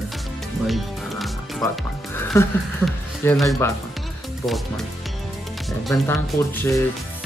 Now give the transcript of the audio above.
No i Batman. Jednak Batman. Botman. Bentancur czy